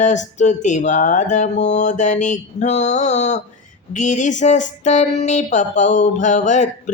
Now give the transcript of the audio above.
స్తుతివాదమోదనిఘ్నో గిరిశస్తన్నిపపౌ.